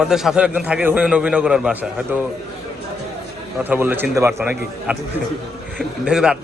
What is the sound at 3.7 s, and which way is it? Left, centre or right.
A man's voice, centre.